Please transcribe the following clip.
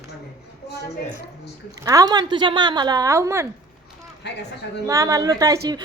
आव म्हण तुझ्या मामाला, आव म्हण. मामाला लुटायची.